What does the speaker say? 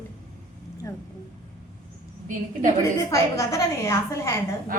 దీనికి డబల్. ఇది 5 కదా అసలు హ్యాండ్.